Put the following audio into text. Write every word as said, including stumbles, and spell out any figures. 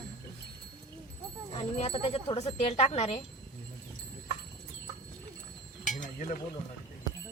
आणि मी आता त्याच्यात थोडंसं तेल टाकणार आहे.